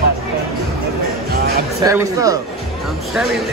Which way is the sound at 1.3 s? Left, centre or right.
Right.